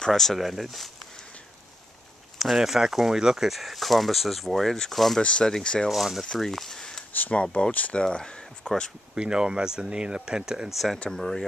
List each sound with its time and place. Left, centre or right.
0.0 s speech: centre
2.3 s speech: centre
5.2 s speech: centre
5.9 s speech: centre
6.2 s speech: centre
7.2 s speech: left
8.0 s speech: centre
9.1 s speech: centre
11.1 s speech: centre